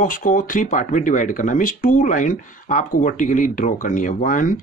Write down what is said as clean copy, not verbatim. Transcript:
Box को 3 part में divide करना है, मीन्स 2 लाइन आपको वर्टिकली ड्रॉ करनी है, 1।